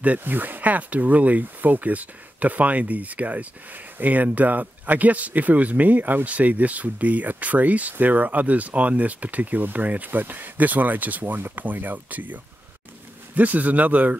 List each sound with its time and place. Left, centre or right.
0.2 s speech: right